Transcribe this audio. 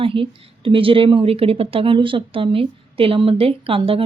नाही. तुम्ही जिरे, मोहरी, कढीपत्ता घालू शकता. मी तेलामध्ये कांदा घालून.